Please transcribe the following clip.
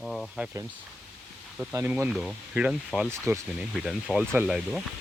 Hi friends, ಇವತ್ತು ನಾನು ನಿಮಗೊಂದು ಹಿಡನ್ ಫಾಲ್ಸ್ ತೋರಿಸ್ತೀನಿ. ಹಿಡನ್ ಫಾಲ್ಸ್ ಅಲ್ಲ ಇದು.